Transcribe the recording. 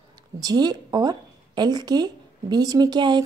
जे और एल के बीच में क्या आएगा?